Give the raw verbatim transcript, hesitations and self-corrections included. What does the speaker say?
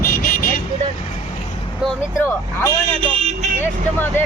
તો મિત્રો, આવો ને તો બેસ્ટમાં બેસ્ટ.